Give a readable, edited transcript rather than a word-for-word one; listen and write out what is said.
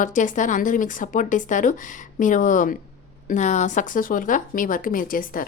Work చేస్తారు. అందరూ మీకు సపోర్ట్ ఇస్తారు. మీరు సక్సెస్ఫుల్గా మీ వర్క్ మీరు చేస్తారు.